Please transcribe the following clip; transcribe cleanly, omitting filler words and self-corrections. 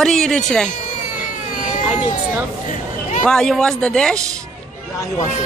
What did you do today? I did stuff. Wow, you washed the dish? Yeah, he washed.